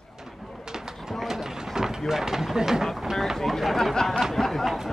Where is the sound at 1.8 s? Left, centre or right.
Centre.